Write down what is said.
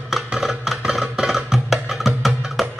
(no speech)